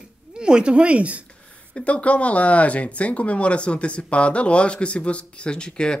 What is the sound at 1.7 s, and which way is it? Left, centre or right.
Speech, left.